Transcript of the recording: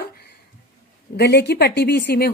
गले की पट्टी भी इसी में।